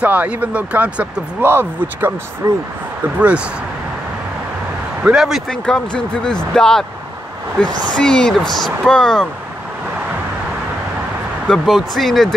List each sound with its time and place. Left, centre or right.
0.0 s speech: centre
1.4 s speech: right
3.2 s speech: centre
5.0 s speech: centre
5.5 s speech: centre
8.0 s speech: centre
11.4 s speech: centre